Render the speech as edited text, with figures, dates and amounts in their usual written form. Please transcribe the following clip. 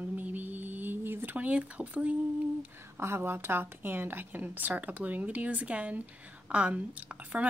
Maybe the 20th, hopefully, I'll have a laptop and I can start uploading videos again. For my